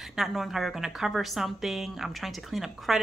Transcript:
Not knowing how you're going to cover something. I'm trying to clean up credit.